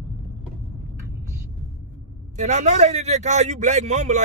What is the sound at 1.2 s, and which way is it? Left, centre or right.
Vehicle, centre.